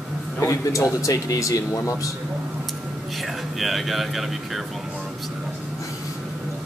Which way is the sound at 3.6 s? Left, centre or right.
Centre.